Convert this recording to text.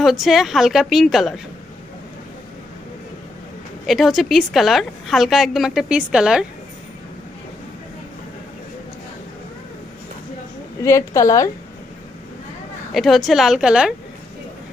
হচ্ছে হালকা pink colour, এটা হচ্ছে পিস কালার, হালকা একদম একটা piece colour, red colour, এটা হচ্ছে লাল কালার।